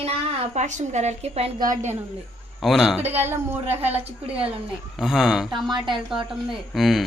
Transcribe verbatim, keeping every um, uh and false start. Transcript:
పైన పాశ్రం గారికి పైన గార్డెన్ ఉంది. అవునా? చిక్కుడుగాయలు మూడు రకాల చిక్కుడుగాయలు ఉన్నాయి. ఆహా. టమాటాల తోట ఉంది. ఉమ్.